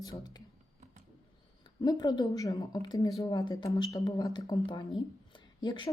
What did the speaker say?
Ми продовжуємо оптимізувати та масштабувати компанії. Якщо